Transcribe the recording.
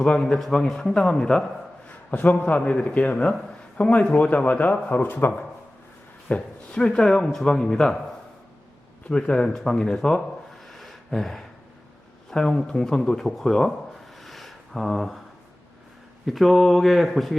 주방인데 주방이 상당합니다. 주방부터 안내해 드릴게요. 하면 현관에 들어오자마자 바로 주방. 네, 11자형 주방입니다. 11자형 주방이라서 사용 동선도 좋고요. 이쪽에 보시게